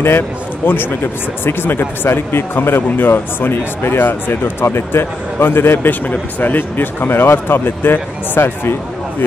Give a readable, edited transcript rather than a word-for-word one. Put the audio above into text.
Yine 13 megapiksel, 8 megapiksellik bir kamera bulunuyor Sony Xperia Z4 tablette. Önde de 5 megapiksellik bir kamera var. Tablette selfie.